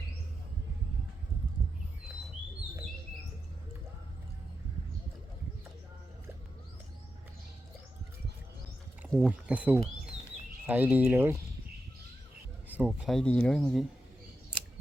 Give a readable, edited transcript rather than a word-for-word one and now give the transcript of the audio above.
โอ้ยกระสูบ ไซส์ดีเลย สูบไซส์ดีเลยเมื่อกี้